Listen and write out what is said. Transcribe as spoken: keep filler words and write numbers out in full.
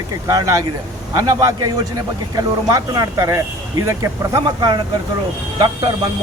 ಕಾರಣ ಆಗಿದೆ. ಅನ್ನಭಾಗ್ಯ ಯೋಜನೆ ಬಗ್ಗೆ ಕೆಲವರು ಮಾತನಾಡ್ತಾರೆ. ಇದಕ್ಕೆ ಪ್ರಥಮ ಕಾರಣಕರ್ತರು ಡಾಕ್ಟರ್ ಮನಮೋಹನ್.